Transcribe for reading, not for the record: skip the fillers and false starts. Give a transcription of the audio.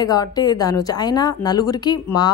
కాబట్టి దాని వచ్చి అయినా నలుగురికి మా